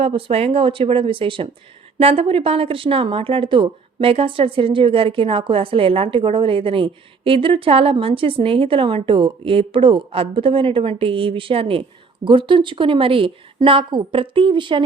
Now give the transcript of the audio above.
బాబు స్వయంగా వచ్చి ఇవ్వడం విశేషం. నందమూరి బాలకృష్ణ మాట్లాడుతూ మెగాస్టార్ చిరంజీవి గారికి నాకు అసలు ఎలాంటి గొడవ లేదని, ఇద్దరు చాలా మంచి స్నేహితులం అంటూ ఎప్పుడూ అద్భుతమైనటువంటి ఈ విషయాన్ని గుర్తుంచుకుని మరి నాకు ప్రతి విషయాన్ని.